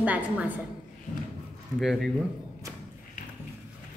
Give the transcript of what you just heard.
બાજુમાં છે. Very good.